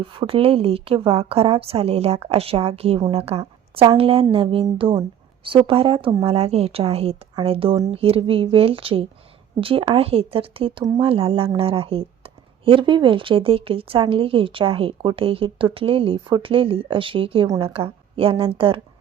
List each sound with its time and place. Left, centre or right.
0.0 s speech: right